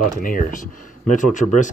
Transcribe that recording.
Buccaneers. Mitchell Trubisky.